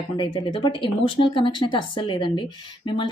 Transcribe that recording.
లేకుండా అయితే లేదు. But emotional connection అయితే అస్సలు లేదండి. మిమ్మల్ని.